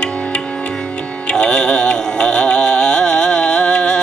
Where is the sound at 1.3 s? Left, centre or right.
Centre.